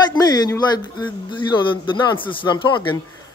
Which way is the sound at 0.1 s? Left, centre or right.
Centre.